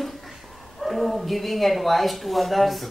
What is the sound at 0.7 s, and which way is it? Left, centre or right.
Speech, centre.